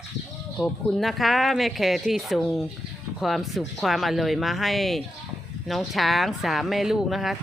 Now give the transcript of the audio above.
ขอบคุณนะคะ แม่แคร์ที่ส่งความสุขความอร่อยมาให้ น้องช้างสามแม่ลูกนะคะ